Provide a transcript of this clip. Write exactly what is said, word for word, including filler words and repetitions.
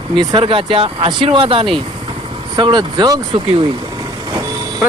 निसर्गाच्या आशीर्वादाने सगळं जग सुखी होईल.